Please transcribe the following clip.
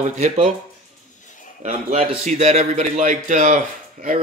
Hippo. I'm glad to see that everybody liked. I